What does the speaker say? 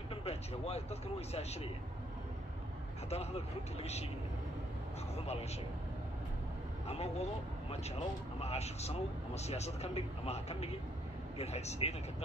Dhan baa jira, waa dadkan way saashanayaan. Haddana hadalka runta laga sheegin, wax ka xun baa laga sheegay. Ama wado ama jeclow ama caashiqsanow ama siyaasad ka dhig ama ha ka dhigin, Garxajis ciidanka.